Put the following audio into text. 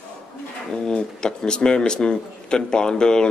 Tak my jsme, ten plán byl.